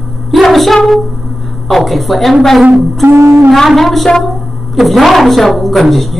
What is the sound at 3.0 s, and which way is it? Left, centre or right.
Shofar, right.